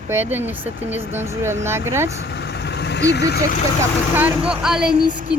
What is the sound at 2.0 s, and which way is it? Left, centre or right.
Vehicle, left.